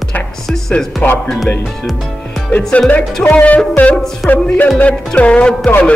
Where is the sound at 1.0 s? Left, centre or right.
Left.